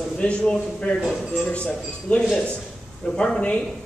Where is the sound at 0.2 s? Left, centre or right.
Centre.